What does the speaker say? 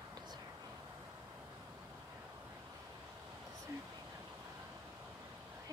Deserving. You are worthy, deserving of love. Okay.